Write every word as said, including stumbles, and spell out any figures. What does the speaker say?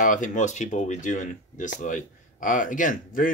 I think most people will be doing this light. Uh, again, very